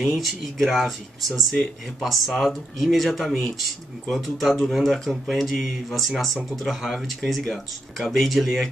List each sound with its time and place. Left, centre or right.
0.0 s speech: centre